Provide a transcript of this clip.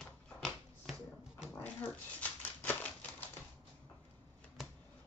Sam Reinhart.